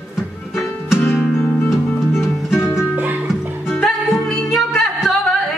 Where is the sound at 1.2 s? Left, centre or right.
Centre.